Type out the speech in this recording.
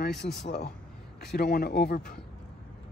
Nice and slow, because you don't want to over.